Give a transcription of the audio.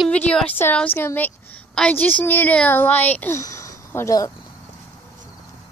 Video I said I was gonna make. I just needed a light. Hold up.